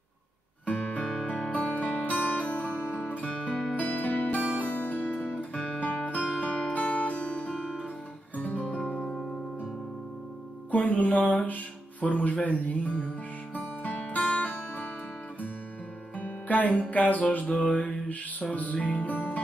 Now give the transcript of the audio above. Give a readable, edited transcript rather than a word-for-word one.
Quando nós formos velhinhos, cá em casa os dois sozinhos.